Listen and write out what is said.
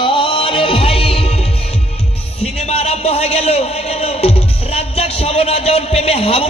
আরে ভাই, সিনেমা আরম্ভ হয়ে গেল। রাজ্জাক শাবানা যখন প্রেমে হাবু।